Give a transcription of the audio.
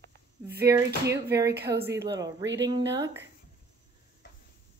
Very cute, very cozy little reading nook.